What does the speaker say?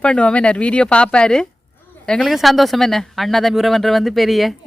பண்ணுவோம். என்ன வீடியோ பார்ப்பாரு, எங்களுக்கு சந்தோஷம். என்ன அண்ணா தம்பி உறவுன்ற வந்து பெரிய.